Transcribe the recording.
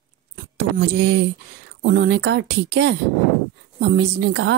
तो मुझे उन्होंने कहा ठीक है, मम्मी जी ने कहा।